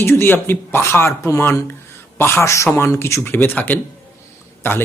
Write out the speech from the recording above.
যদি আপনি পাহাড় প্রমাণ, পাহাড় সমান কিছু ভেবে থাকেন, তাহলে।